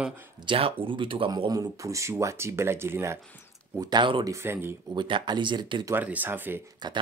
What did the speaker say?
Ja olu bɛ to ka mɔgɔ minnu poursuit waati bɛɛ lajɛlen na, u taa yɔrɔ de filɛ nin ye, u bɛ taa Algérie territoire de sanfɛ ka taa.